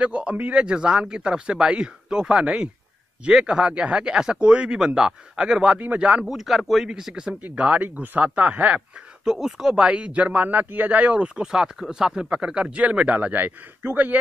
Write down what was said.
देखो, अमीर जज़ान की तरफ से भाई तोहफा नहीं, ये कहा गया है कि ऐसा कोई भी बंदा अगर वादी में जानबूझकर कोई भी किसी किस्म की गाड़ी घुसाता है तो उसको भाई जुर्माना किया जाए और उसको साथ साथ में पकड़कर जेल में डाला जाए, क्योंकि ये।